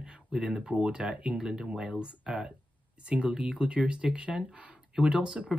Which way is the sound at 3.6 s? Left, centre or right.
Right.